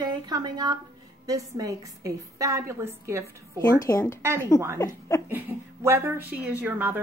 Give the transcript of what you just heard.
Day coming up, this makes a fabulous gift for Hint, hint. Anyone, whether she is your mother.